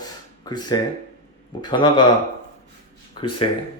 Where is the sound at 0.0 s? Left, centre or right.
Centre.